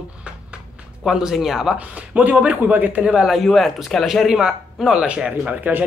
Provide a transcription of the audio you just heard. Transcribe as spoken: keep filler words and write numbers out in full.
quando segnava, motivo per cui poi che teneva la Juventus, che è l'acerrima, non l'acerrima, perché la